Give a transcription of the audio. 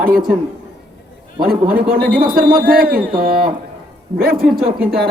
বাড়িয়েছেন, ভলি করলেন ডিবক্সের মধ্যে, কিন্তু রেফারির চোখ কিন্তু।